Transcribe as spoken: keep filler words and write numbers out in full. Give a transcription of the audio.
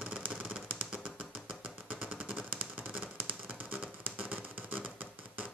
(no speech)